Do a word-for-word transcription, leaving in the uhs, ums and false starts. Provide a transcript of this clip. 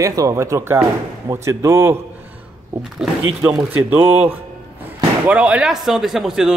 Certo, ó, vai trocar amortecedor, o, o kit do amortecedor. Agora olha a ação desse amortecedor.